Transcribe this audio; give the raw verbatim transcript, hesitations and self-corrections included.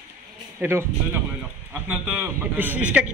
এইটো। লৈ লওক, লৈ লওক। আপনাৰতো। इसका।